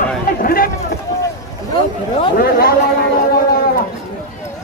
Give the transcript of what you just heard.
वा वा वा वा वा वा.